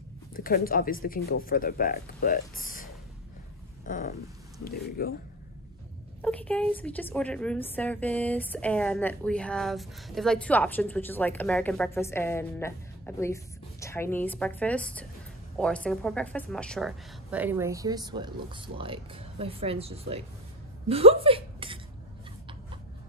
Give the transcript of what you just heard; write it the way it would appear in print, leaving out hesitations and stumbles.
The curtains obviously can go further back, but there we go. Okay guys, we just ordered room service, and they have like two options, which is like American breakfast and I believe Chinese breakfast or Singapore breakfast, I'm not sure. But anyway, here's what it looks like. My friend's just like moving.